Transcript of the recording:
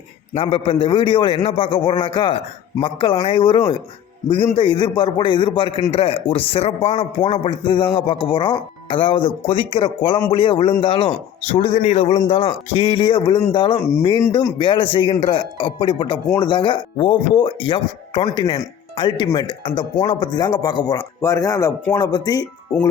நாம் இப்போ இந்த வீடியோவில் என்ன பார்க்க போகிறோம்னாக்கா, மக்கள் அனைவரும் மிகுந்த எதிர்பார்ப்போடு எதிர்பார்க்கின்ற ஒரு சிறப்பான போனை பற்றி தாங்க பார்க்க போகிறோம். அதாவது கொதிக்கிற குழம்புலேயே விழுந்தாலும், சுடுதண்ணியில் விழுந்தாலும், கீழே விழுந்தாலும் மீண்டும் வேலை செய்கின்ற அப்படிப்பட்ட போனு தாங்க ஓப்போ F29 ultimate. அந்த போனை பற்றி தாங்க பார்க்க போகிறோம். பாருங்க, அந்த போனை பற்றி உங்களுக்கு.